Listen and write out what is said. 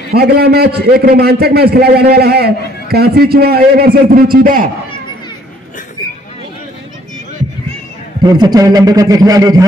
अगला मैच एक रोमांचक मैच खेला जाने वाला है, काशी चुआ ए वर्सेस रुचिदा। फिर से चले लंबे कद के खिलाड़ी।